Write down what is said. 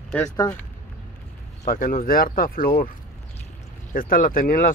Esta, para que nos dé harta flor. Esta la tenía en la